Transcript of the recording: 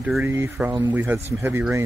Dirty from, we had some heavy rain.